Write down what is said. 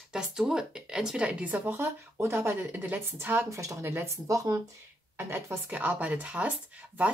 Dass du entweder in dieser Woche oder aber in den letzten Tagen, vielleicht auch in den letzten Wochen an etwas gearbeitet hast, was